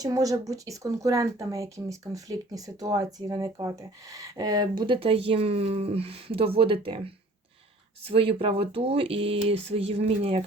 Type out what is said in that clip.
Чи може бути із конкурентами якісь конфліктні ситуації виникати. Будете їм доводити свою правоту і свої вміння як.